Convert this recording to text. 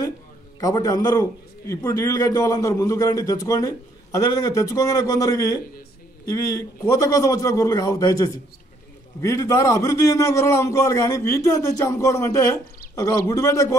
కాబట్టి అందరూ ఇప్పుడు డీడీలు కట్టిన వాళ్ళందరూ ముందుకు రండి, తెచ్చుకోండి. అదేవిధంగా తెచ్చుకోగానే కొందరు ఇవి కోత కోసం వచ్చిన గొర్రెలు కావు, దయచేసి వీటి ద్వారా అభివృద్ధి చెందిన గొర్రెలు అమ్ముకోవాలి. కానీ వీటిని తెచ్చి అమ్ముకోవడం అంటే ఒక గుడిబెట్ట.